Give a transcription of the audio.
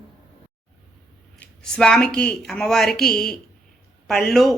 స్వామికి అమ్మవారికి పళ్ళు,